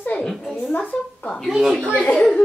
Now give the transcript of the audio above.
寝ましょうか。 2時5時。